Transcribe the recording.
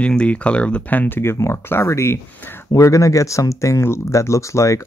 The color of the pen to give more clarity, we're going to get something that looks like